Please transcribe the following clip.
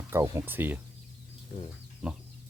964 เออ เนาะ